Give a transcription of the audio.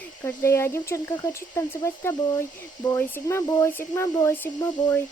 Каждая девчонка хочет танцевать с тобой. Бой, сигма бой, сигма бой, сигма бой.